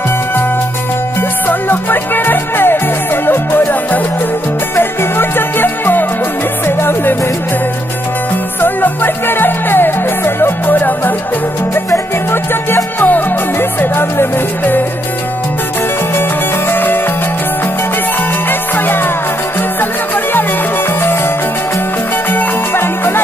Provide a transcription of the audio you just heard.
Solo por quererte, solo por amarte, perdí mucho tiempo miserablemente. Solo por quererte, solo por amarte, perdí mucho tiempo miserablemente. Eso ya, un saludo cordial para Nicolás.